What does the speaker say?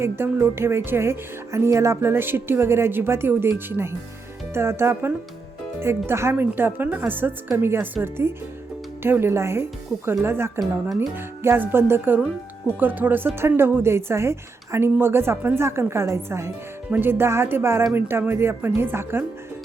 एकदम लो ठेवायची आहे आणि याला आपल्याला शिट्टी वगैरे अजिबात येऊ द्यायची नाही. तर आता आपण एक 10 मिनटं आपण असंच कमी गॅसवरती ठेवलेलं आहे कुकरला झाकण लावून आणि गॅस बंद करून कुकर थोडंसं थंड होऊ द्यायचं आहे आणि मगच आपण झाकण काढायचं आहे. म्हणजे 10 ते 12 मिनटामध्ये आपण हे झाकण.